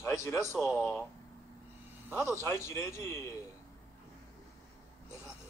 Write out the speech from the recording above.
잘 지냈어? 나도 잘 지내지. 내가 너.